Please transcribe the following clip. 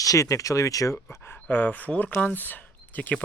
Щитник чоловічий Фурканс. Тільки.